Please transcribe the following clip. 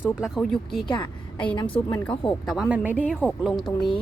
ซุปแล้วเขายุกยิกอะไอ้น้ำซุปมันก็หก แต่ว่ามันไม่ได้หกลงตรงนี้